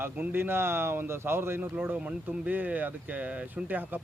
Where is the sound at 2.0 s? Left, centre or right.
Centre.